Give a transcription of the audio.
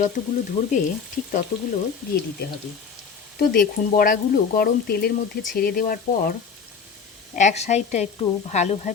যতগুলো ধরবে ঠিক ততগুলো দিয়ে দিতে হবে। তো দেখুন, বড়াগুলো গরম তেলের মধ্যে ছেড়ে দেওয়ার পর এক সাইডটা একটু ভালোভাবে।